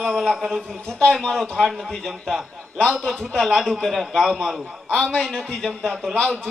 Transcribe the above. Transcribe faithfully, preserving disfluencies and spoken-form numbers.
વલા કરું છું છતાંય મારો થાળ નથી જમતા. લાવ તો છૂટા લાડુ કરે ગાવ મારું, આમેય નથી જમતા તો લાવ.